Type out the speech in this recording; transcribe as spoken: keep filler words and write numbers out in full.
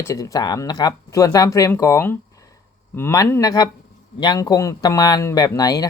เจ็ดสิบสาม นะครับ ส่วน time frame ของ มันนะครับ ยังคงทำงานแบบไหนนะ